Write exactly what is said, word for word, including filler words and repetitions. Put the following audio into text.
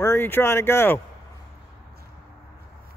Where are you trying to go?